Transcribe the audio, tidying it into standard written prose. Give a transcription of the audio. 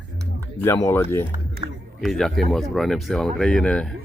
Для молоді. І дякуємо Збройним силам України.